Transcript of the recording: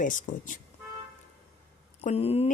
వేసుకోవచ్చు. కొన్ని.